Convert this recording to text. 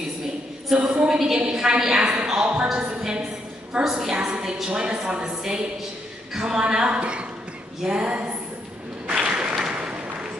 Excuse me. So before we begin, we kindly ask that all participants, first we ask that they join us on the stage. Come on up. Yes.